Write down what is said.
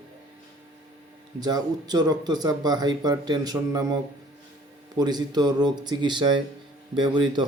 যা উচ্চ রক্তচাপ বা হাইপারটেনশন নামক পরিচিত রোগ চিকিৎসায় ব্যবহৃত।